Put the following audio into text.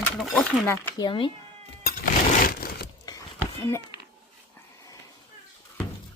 થોડુંક ઓછું નાખીએ અમે. અને.